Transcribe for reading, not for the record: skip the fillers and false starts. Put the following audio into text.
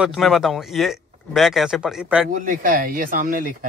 तो तुम्हें बताऊं, ये बैक ऐसे पर पैड वो लिखा है, ये सामने लिखा।